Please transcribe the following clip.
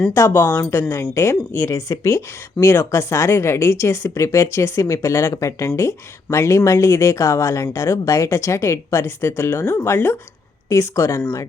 ఎంత బాగుంటుందంటే ఈ రెసిపీ మీరు ఒక్కసారి రెడీ చేసి ప్రిపేర్ చేసి మీ పిల్లలకు పెట్టండి, మళ్ళీ మళ్ళీ ఇదే కావాలంటారు. బయట చాట్ ఎట్టి పరిస్థితుల్లోనూ వాళ్ళు తీసుకోరనమాట.